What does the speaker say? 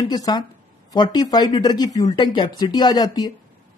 के साथ 45 लीटर की fuel tank capacity आ जाती है।